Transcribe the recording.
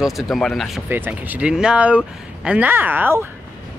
Also done by the National Theatre, in case you didn't know. And now,